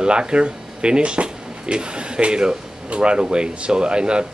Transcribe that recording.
Lacquer finish, it fade right away. So I not